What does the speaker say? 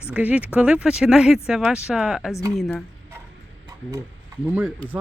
Скажіть, коли починається ваша зміна? Вот. Ну, ми.